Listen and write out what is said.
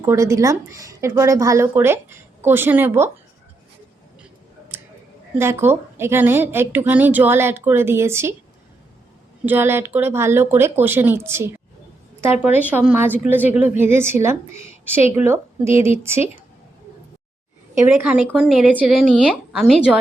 করে দিলাম। এরপরে ভালো করে কষে নেব। দেখো, এখানে একটুখানি জল অ্যাড করে দিয়েছি। জল অ্যাড করে ভালো করে কষে নিচ্ছি। তারপরে সব মাছগুলো যেগুলো ভেজেছিলাম সেইগুলো দিয়ে দিচ্ছি। এবারে খানিকক্ষণ নেড়ে চেড়ে নিয়ে আমি জল।